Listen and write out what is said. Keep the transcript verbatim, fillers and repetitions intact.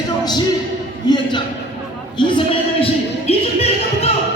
세종시 위원장 이성애 회장씨 이준배 회장부터.